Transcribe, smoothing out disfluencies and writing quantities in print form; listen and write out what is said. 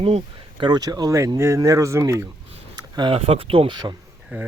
Коротше, олень, не розумію. Факт в тому, що